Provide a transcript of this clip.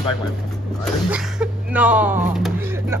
Back my Non. Non.